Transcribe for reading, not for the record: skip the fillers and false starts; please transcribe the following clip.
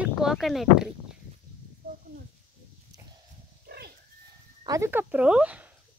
Coconut tree. அதுக்கப்புறம்.